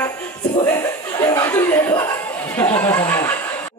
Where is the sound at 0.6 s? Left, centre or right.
Centre.